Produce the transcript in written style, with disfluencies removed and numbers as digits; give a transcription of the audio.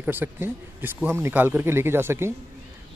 कर सकते हैं जिसको हम निकाल करके लेके जा सकें।